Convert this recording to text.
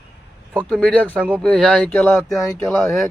फक्त मिडियाक सांगप, हें हांवें केलां, तें हांवें केलां, हें.